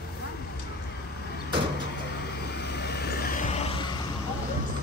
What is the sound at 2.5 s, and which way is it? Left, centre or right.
Vehicle, left.